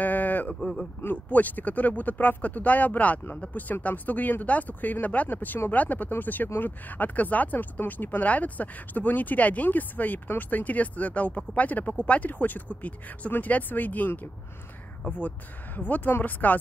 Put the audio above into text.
ну, почте, которая будет отправка туда и обратно. Допустим, там 100 гривен туда, 100 гривен обратно. Почему обратно? Потому что человек может отказаться, ему что-то может не понравиться, чтобы не терять деньги свои, потому что интерес это у покупателя, покупатель хочет купить, чтобы не терять свои деньги. Вот вам рассказ.